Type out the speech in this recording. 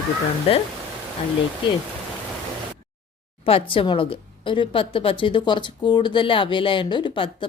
ഇട്ടിട്ടുണ്ട്. അതിലേക്ക് പച്ചമുളക് ഒരു 10 ഇത് കുറച്ച് കൂടുതൽ അവിയലായതുകൊണ്ട് ഒരു 10